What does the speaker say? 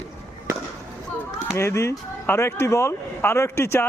মেহেদি, আরও একটি বল, আরও একটি 4।